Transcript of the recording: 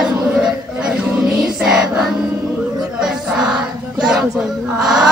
مورت اجونی سیبھں گر پرساد۔ جپ۔